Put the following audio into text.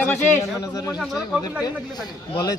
Senior manager এসেছে, ওদেরকে বলে।